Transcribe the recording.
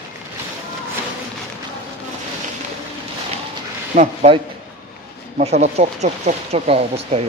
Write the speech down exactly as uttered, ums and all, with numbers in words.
না, বাইক মাশাআল্লাহ চকচক চকচকা অবস্থায়।